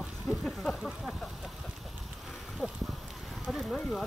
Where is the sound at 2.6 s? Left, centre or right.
Centre.